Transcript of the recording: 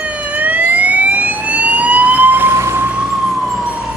(no speech)